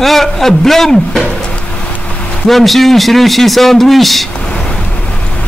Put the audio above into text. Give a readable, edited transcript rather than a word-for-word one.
بلوم نمشيو نشريو شي ساندويش.